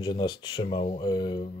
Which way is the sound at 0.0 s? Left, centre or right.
Centre.